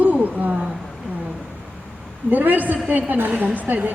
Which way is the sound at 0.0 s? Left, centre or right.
Right.